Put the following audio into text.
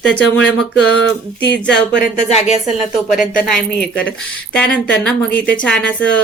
त्याच्यामुळे मग ती जोपर्यंत जागी असेल ना तोपर्यंत नाही मी हे करत. त्यानंतर ना मग इथे छान असं.